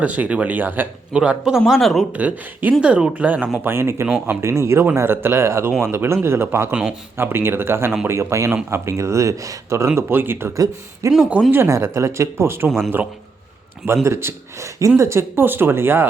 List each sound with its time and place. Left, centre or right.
0.0 s speech: right
1.1 s a man's voice: centre
2.1 s speech: right
2.8 s a man's voice: centre
3.6 s speech: right
4.9 s speech: right
11.0 s a woman's voice: right
13.8 s speech: right
14.8 s a woman's voice: right
15.4 s speech: right